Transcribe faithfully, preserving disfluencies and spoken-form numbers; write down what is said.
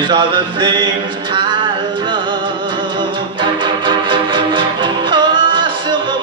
Are the things I love. A silver.